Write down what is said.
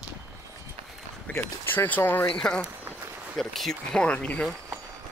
I got the trench on right now. Gotta keep warm, you know.